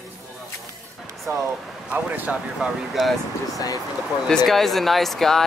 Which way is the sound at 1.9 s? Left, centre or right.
Right.